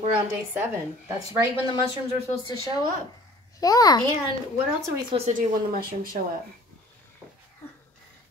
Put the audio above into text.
We're on day 7. That's right when the mushrooms are supposed to show up. Yeah. And what else are we supposed to do when the mushrooms show up?